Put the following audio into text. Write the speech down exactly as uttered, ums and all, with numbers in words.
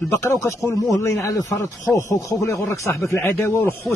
البقرة وكتقول موه الله ينعل الفرط، خوك خوك خوك اللي يغرك صاحبك، العداوة والخوت.